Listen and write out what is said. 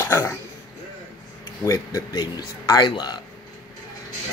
With the things I love.